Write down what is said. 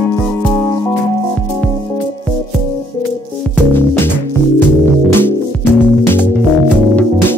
(no speech)